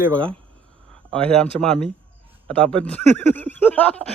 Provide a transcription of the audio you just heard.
हे बघा, हे आमच्या मामी. आता आपण.